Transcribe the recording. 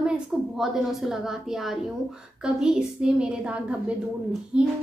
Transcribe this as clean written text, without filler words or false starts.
मैं इसको बहुत दिनों से लगाती आ रही हूँ, कभी इससे मेरे दाग धब्बे दूर नहीं हुए।